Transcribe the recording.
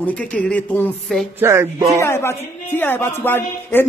Kékeré tó ń fẹ́. Ṣé ẹ gbọ́? Tíyà ẹ bá ti wá.